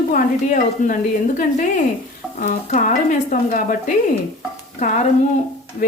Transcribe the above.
Quantity అవుతుందండి, ఎందుకంటే కారం వేస్తాం కాబట్టి కారము.